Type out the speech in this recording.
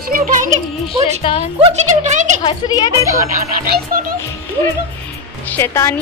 नहीं उठाएंगे, शैतान कुछ नहीं उठाएंगे। हंस रही है देखो, शैतानी।